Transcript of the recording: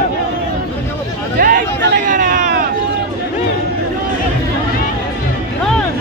Jai Telangana.